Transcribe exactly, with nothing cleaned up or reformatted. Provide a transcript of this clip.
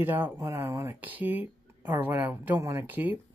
Out what I want to keep, or what I don't want to keep.